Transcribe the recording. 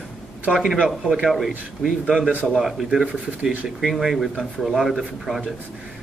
Talking about public outreach, we've done this a lot. We did it for 58th Street Greenway. We've done for a lot of different projects.